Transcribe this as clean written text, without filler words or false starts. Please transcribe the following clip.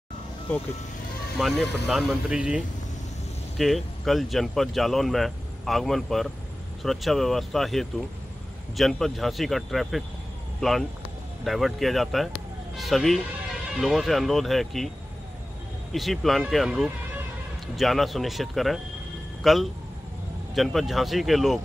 Okay. माननीय प्रधानमंत्री जी के कल जनपद जालौन में आगमन पर सुरक्षा व्यवस्था हेतु जनपद झांसी का traffic plan divert किया जाता है। सभी लोगों से अनुरोध है कि इसी प्लान के अनुरूप जाना सुनिश्चित करें। कल जनपद झांसी के लोग।